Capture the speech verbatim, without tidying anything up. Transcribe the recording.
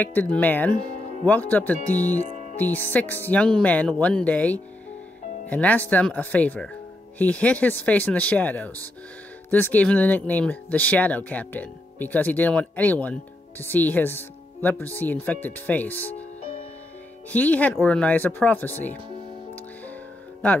Man walked up to the, the six young men one day and asked them a favor. He hid his face in the shadows. This gave him the nickname the Shadow Captain, because he didn't want anyone to see his leprosy-infected face. He had organized a prophecy. Not